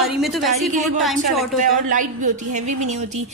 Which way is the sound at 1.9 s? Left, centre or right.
Right.